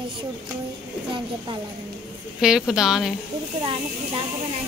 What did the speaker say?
फिर खुदा ने। फिर खुदा ने फ़िज़ा को बनाया।